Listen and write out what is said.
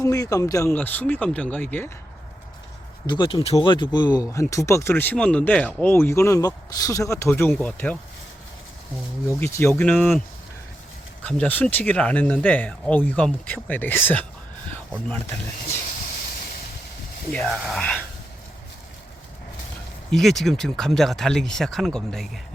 수미감자인가 이게? 누가 좀 줘가지고 한 두 박스를 심었는데, 이거는 막 수세가 더 좋은 것 같아요. 여기는 감자 순치기를 안 했는데, 이거 한번 캐봐야 되겠어요. 얼마나 달렸는지. 이야, 이게 지금 감자가 달리기 시작하는 겁니다, 이게.